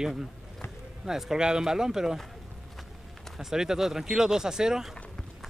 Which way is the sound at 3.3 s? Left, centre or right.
Centre.